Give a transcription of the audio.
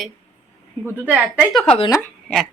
ভুতু তো একটাই তো খাবে না।